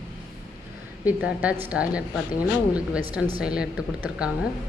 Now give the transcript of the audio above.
With attach toilet பார்த்தீங்கன்னா உங்களுக்கு western ஸ்டைலில் எடுத்து கொடுத்துருக்காங்க.